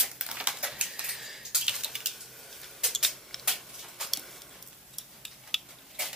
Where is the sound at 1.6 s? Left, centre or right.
Centre.